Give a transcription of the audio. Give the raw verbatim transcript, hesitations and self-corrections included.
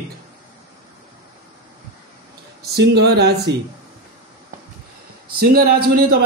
सिंह राशि। सिंह राशि हुने।